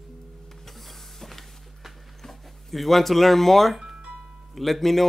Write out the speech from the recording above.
If you want to learn more, let me know.